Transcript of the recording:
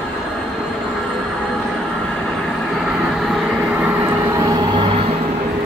(no speech)